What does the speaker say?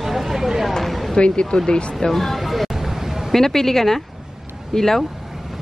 22 days daw. May napili ka na? Ilaw?